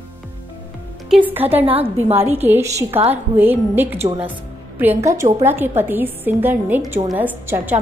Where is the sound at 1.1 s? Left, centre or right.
Centre.